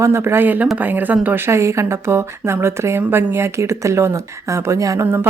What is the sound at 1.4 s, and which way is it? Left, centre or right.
Speech, right.